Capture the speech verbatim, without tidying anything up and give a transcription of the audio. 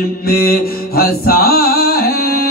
में हंसा है।